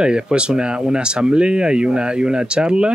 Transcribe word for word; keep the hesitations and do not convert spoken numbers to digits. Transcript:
Y después una, una asamblea y una, y una charla.